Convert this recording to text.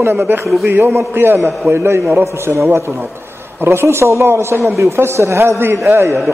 ما بخلوا به يوم القيامة ولله ميراث السماوات والأرض. الرسول صلى الله عليه وسلم بيفسر هذه الآية.